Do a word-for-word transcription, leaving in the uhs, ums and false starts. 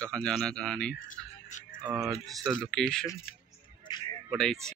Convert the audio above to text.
कहाँ जाना कहाँ नहीं। और this is the location what I see.